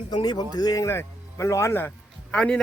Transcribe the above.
ตรงนี้ผมถือเองเลย มันร้อนเหรอเอานี่นะ